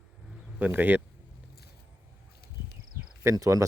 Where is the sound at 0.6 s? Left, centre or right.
Right.